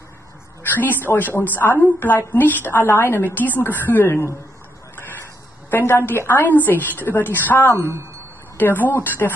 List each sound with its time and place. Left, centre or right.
0.7 s a woman's voice: left
5.7 s a woman's voice: left
7.7 s a woman's voice: right
8.5 s a woman's voice: left